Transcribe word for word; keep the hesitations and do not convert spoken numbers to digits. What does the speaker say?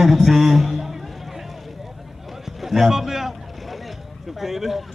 สิบสี่ แล้ว สิบสี่